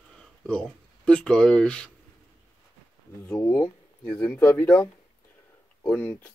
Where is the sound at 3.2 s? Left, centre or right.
Left.